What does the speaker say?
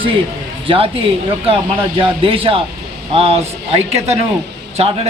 జాతి యొక్క మన దేశ ఐక్యతను చాటడం.